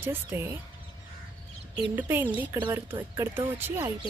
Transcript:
చేస్తే ఎండిపోయింది. ఇక్కడ వరకు ఇక్కడితో వచ్చి అయిపోయింది.